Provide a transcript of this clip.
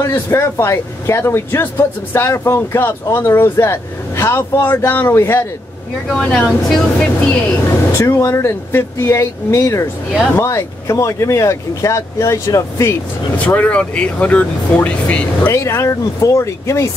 To just verify, Catherine, we just put some styrofoam cups on the rosette. How far down are we headed? You're going down 258. 258 meters. Yep. Mike, come on, give me a calculation of feet. It's right around 840 feet. 840. Give me